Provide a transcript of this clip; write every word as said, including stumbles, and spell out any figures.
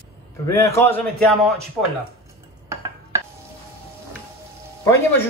Per prima cosa mettiamo cipolla. Poi andiamo ad